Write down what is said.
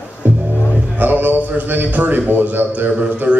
I don't know if there's many pretty boys out there, but if there